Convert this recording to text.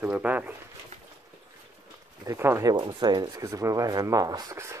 So we're back. If you can't hear what I'm saying, it's because we're wearing masks.